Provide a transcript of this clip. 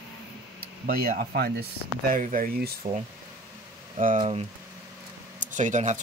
But yeah, I find this very, very useful. So you don't have to